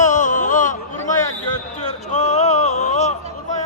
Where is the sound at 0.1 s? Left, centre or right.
Centre.